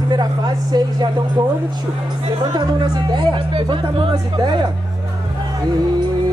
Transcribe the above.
Primeira fase, vocês já estão como, tio? Levanta a mão nas ideias, levanta a mão nas ideias.